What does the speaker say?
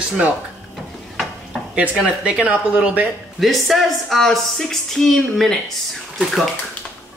Milk. It's gonna thicken up a little bit. This says 16 minutes to cook.